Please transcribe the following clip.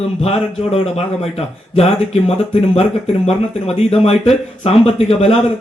ഭാരത് ജോഡോയുടെ ഭാഗമായിട്ടാണ്. ജാതിക്കും മതത്തിനും വർഗത്തിനും വർണ്ണത്തിനും അതീതമായിട്ട് സാമ്പത്തിക ബലാബല.